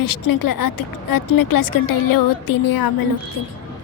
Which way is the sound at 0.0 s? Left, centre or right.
Left.